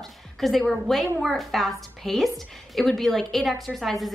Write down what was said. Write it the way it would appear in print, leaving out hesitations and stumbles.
Because they were way more fast-paced. It would be like 8 exercises.